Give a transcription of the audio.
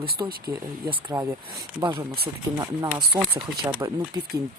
Листочки яскраві. Бажано все-таки на сонце хоча б, ну, півтінь.